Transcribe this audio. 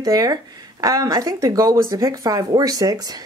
There. I think the goal was to pick 5 or 6.